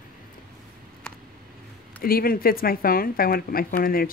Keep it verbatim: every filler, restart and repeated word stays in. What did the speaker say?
It even fits my phone if I want to put my phone in there.